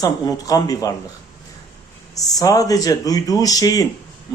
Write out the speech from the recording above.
Unutkan bir varlık. Sadece duyduğu şeyin